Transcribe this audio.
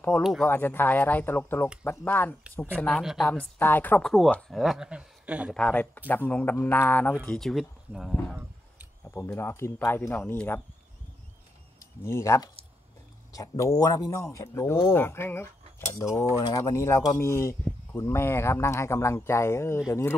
พ่อลูกก็อาจจะถ่ายอะไรตลกตลกบ้านๆสนุกสนานตามสไตล์ครอบครัวอาจจะพาไปดำนงดำนานะวิถีชีวิตนะครับผมพี่น้องเอากินไปพี่น้องนี่ครับ นี่ครับ ชัดโดนะพี่น้องชัดโด ตากแห้งครับ ชัดโดนะครับ วันนี้เราก็มีคุณแม่ครับนั่งให้กำลังใจเดี๋ยวนี้